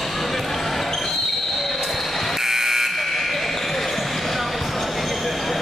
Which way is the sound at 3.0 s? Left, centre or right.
Centre.